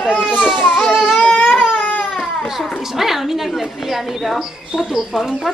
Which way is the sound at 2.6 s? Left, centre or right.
Centre.